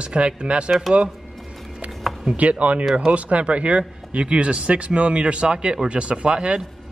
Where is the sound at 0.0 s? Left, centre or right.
Right.